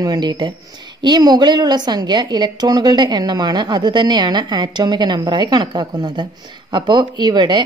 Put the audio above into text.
വേണ്ടിയിട്ട്. ഈ മുകളിലുള്ള സംഖ്യ ഇലക്ട്രോണുകളുടെ എണ്ണമാണ്, അത് തന്നെയാണ് ആറ്റോമിക നമ്പറായി കണക്കാക്കുന്നത്. അപ്പോൾ ഇവിടെ